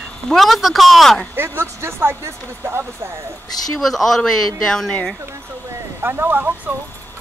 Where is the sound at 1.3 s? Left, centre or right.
Right.